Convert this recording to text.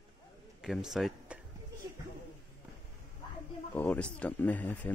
Camp site. और इस तरफ में है।